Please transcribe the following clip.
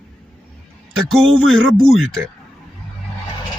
Та кого ви грабуєте?